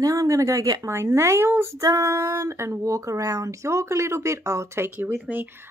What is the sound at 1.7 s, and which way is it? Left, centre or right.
Female singing, right.